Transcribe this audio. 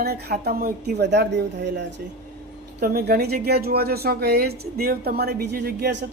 ખાતામાં એકથી વધારે દેવ થયેલા છે. તમે ઘણી જગ્યાએ જોવા જશો કે એ જ દેવ તમારે બીજી જગ્યાએ છે.